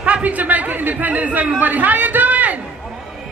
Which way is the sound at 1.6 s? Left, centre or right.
Right.